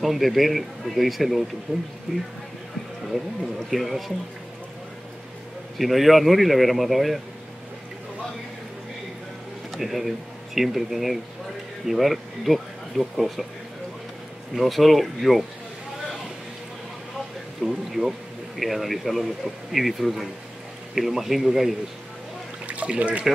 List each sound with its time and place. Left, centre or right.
0.0 s a man's voice: centre
3.7 s a man's voice: centre
5.8 s a man's voice: centre
9.8 s speech: centre
14.6 s a man's voice: centre
17.6 s a man's voice: centre
22.7 s speech: right